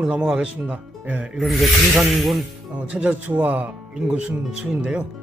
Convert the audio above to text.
넘어가겠습니다. 예, 이건 이제 금산군 최저수와 인구순 순인데요.